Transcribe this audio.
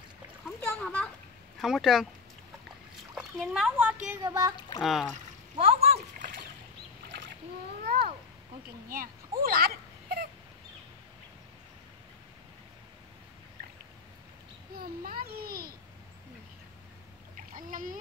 Không trơn hả ba? Không có trơn. Nhìn máu qua kia rồi ba. À. Wow wow. Con chừng nha. U lạnh. Mommy.